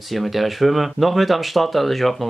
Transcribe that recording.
Hier, mit der ich filme, noch mit am Start. Also ich habe noch